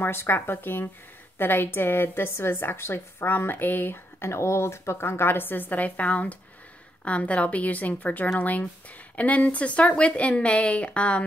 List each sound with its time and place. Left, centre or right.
0.0 s a woman's voice: left